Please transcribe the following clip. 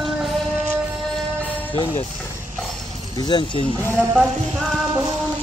Changes, design change.